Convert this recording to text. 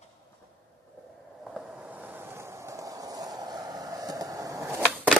(no speech)